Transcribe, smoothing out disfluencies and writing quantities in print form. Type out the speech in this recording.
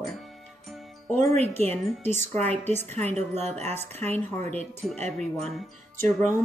Origen described this kind of love as kind-hearted to everyone. Jerome.